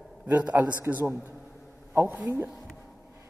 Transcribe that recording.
Wird alles gesund. Auch wir.